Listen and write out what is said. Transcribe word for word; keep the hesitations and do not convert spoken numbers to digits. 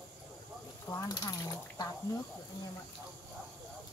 Toàn hàng tạt nước rồi anh em ạ.